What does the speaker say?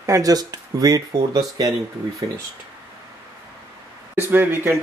And just wait for the scanning to be finished. This way we can